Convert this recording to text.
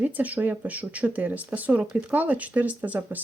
Дивіться, що я пишу. 400. 40 відклала, 400 записала.